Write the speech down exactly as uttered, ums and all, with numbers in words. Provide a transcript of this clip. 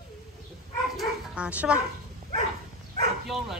啊，吃吧。